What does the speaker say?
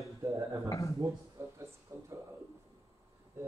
T M F Good. To jest Ctrl Alt.